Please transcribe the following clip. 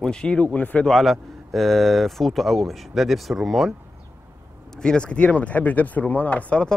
ونشيله ونفرده على فوطه أو قماش. ده دبس الرمان. في ناس كتيرة ما بتحبش دبس الرمان على السلطة.